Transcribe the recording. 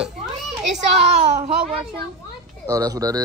It's a Hogwarts thing. Oh, that's what that is?